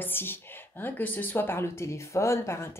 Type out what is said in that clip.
Hein, que ce soit par le téléphone, par